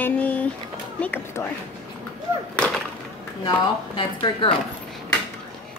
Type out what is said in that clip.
Any makeup store. No, that's for girls.